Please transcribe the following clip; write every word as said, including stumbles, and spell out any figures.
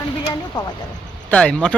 বিরিয়ানিও পাওয়া যাবে। তাই মটন।